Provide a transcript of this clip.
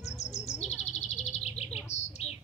(no speech)